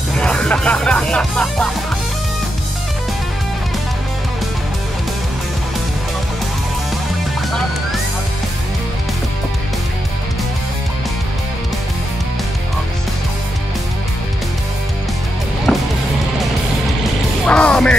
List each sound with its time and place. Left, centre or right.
0.2 s music: centre
17.5 s music: centre